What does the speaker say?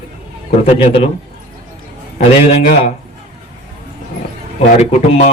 కృతజ్ఞతలు. అదేవిధంగా వారి కుటుంబ.